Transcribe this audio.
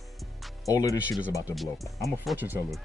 All of this shit is about to blow. I'm a fortune teller.